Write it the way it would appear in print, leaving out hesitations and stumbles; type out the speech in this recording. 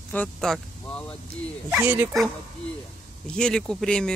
Вот так. Молодец. Гелику. Молодец. Гелику премию.